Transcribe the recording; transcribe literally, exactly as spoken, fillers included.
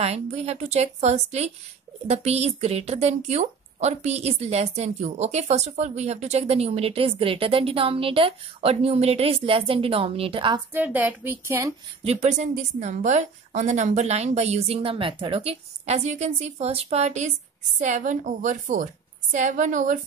We have to check firstly the P is greater than Q or P is less than Q. Okay, first of all we have to check the numerator is greater than denominator or numerator is less than denominator. After that we can represent this number on the number line by using the method. Okay, as you can see, first part is seven over four. seven over